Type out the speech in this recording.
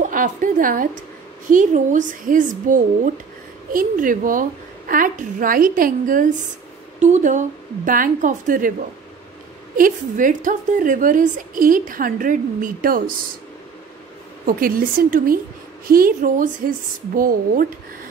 After that, he rows his boat in river at right angles to the bank of the river. If width of the river is 800 meters. Okay, listen to me. He rows his boat.